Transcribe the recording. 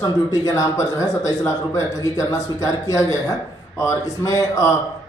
Duty के नाम पर जो है 27 लाख रुपए ठगी करना स्वीकार किया गया है और इसमें।